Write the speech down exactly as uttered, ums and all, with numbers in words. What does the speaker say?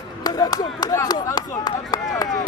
Correction, correction. Samson, Samson.